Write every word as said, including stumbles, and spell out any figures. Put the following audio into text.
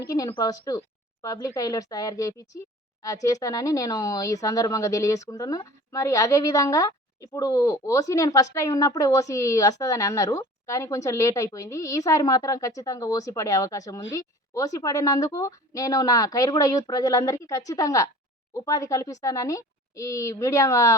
నేను first public toilets తయారు చేయించి చేస్తానని నేను ఈ సందర్భంగా తెలియజేసుకుంటున్నాను. మరి అదేవిధంగా ఇప్పుడు ఓసీ నేను ఫస్ట్ టైం ఉన్నప్పుడే ఓసీ వస్తుందని అన్నారు, కానీ కొంచెం లేట్ అయిపోయింది. ఈసారి మాత్రం ఖచ్చితంగా ఓసీ పడే అవకాశం ఉంది. ఓసీ పడినందుకు నేను నా ఖైర్గూడ యూత్ ప్రజలందరికీ ఖచ్చితంగా ఉపాధి కల్పిస్తానని ఈ మీడియా.